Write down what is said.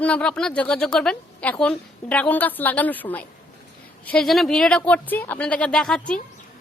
Number আপনার যোগাযোগ করবেন। এখন ড্রাগন গাছ লাগানোর সময়, সেই জন্য ভিডিওটা করছি, আপনাদেরকে দেখাচ্ছি।